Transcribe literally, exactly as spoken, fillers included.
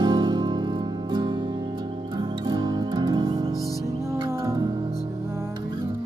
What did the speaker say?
If I sing along to I